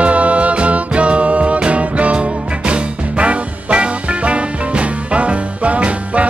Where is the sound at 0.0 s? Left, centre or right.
Right.